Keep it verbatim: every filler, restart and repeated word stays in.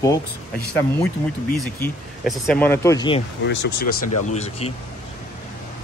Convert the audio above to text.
Poucos. A gente tá muito, muito busy aqui essa semana todinha. Vou ver se eu consigo acender a luz aqui.